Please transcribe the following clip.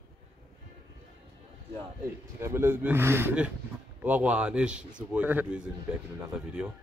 Yeah, hey, thina kumele wagwan ish, it's your boy Kid Wizzy back in another video.